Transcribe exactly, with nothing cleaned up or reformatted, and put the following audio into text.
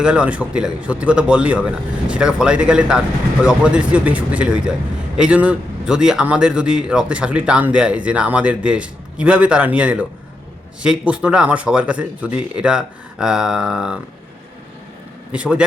গেলে অনেক শক্তি লাগে, সত্যি কথা বললেই হবে না, সেটাকে ফলাইতে গেলে তার ওই অপরাধের চেয়েও বেশি শক্তিশালী হইতে হয়। এই জন্য যদি আমাদের যদি রক্তে শাশুড়ি টান দেয় যে না আমাদের দেশ কীভাবে তারা নিয়ে নিল, সেই প্রশ্নটা আমার সবার কাছে, যদি এটা সবাই।